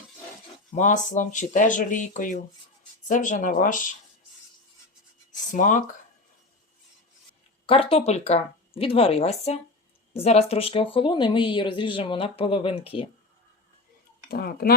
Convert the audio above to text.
Маслом чи теж олійкою. Це вже на ваш смак. Картопелька відварилася. Зараз трошки охолоне, ми її розріжемо на половинки. Так, на